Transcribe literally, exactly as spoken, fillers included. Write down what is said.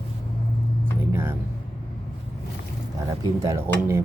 สวยงาม แต่ละพิมพ์แต่ละองค์เนี่ย